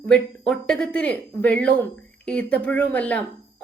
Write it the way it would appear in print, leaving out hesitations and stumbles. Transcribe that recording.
ഒട്ടകത്തിന് വെള്ളവും ഈത്തപ്പഴവുമെല്ലാം.